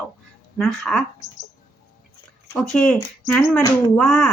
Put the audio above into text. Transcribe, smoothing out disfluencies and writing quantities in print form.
นะคะ โอเค งั้นมาดูว่า